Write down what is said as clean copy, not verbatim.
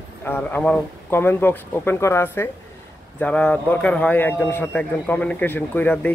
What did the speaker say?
আর আমার comment box open করা আছে, যারা দরকার হয় একজনের সাথে একজন কমিউনিকেশন কইরা।